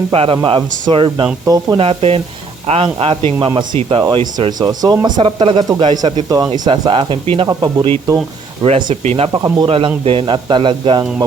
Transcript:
Para ma-absorb ng tofu natin ang ating Mama Sita oyster sauce. So masarap talaga to guys at ito ang isa sa aking pinakapaboritong recipe. Napakamura lang din at talagang